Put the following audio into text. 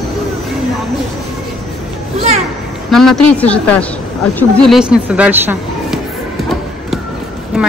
Нам на третий же этаж. А что, где лестница дальше?